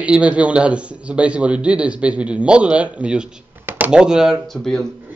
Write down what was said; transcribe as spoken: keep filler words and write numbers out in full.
Even if we only had a, so basically what we did is basically we did Modeler, and we used Modeler to build.